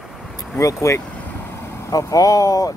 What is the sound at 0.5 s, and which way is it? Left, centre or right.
Speech, left.